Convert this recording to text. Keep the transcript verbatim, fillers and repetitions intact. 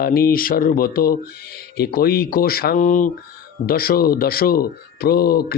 সর্বত একৈকশাং দশ দশ। প্রকৃ।